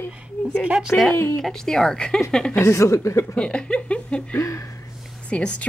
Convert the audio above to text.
Let's catch that. Catch the arc. I just looked over. Yeah. See a